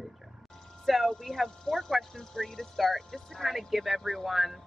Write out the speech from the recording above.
So we have 4 questions for you to start, just to kind of give everyone